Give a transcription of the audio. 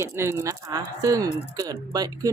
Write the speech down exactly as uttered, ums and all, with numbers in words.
หนึ่งนะคะ ซึ่งเกิดขึ้น